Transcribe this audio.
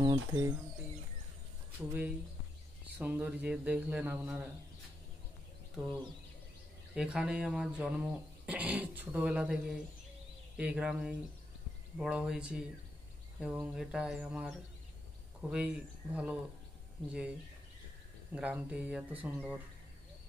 মধ্যে খুবই সুন্দর যে দেখলেন আপনারা। তো এখানেই আমার জন্ম, ছোটোবেলা থেকে এই গ্রামেই বড় হয়েছি এবং এটাই আমার খুবই ভালো যে গ্রামটি এত সুন্দর।